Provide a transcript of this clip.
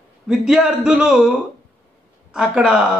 విద్యార్థులు అక్కడ.